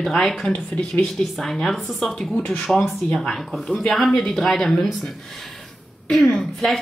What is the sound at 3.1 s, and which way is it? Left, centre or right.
A woman's voice, centre.